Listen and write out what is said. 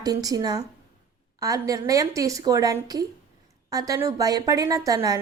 పాటించిన ఆ నిర్ణయం తీసుకోవడానికి అతను భయపడిన తన.